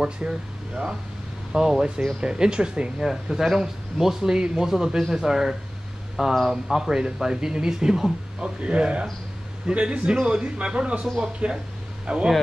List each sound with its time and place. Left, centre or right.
0.0 s speech: centre
3.0 s speech: centre
8.4 s speech: right